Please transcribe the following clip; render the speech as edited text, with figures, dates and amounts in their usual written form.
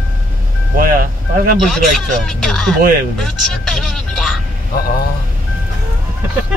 뭐야? 빨간불 들어와 있죠? 그 뭐예요, 그게? 우측 방향입니다. 아.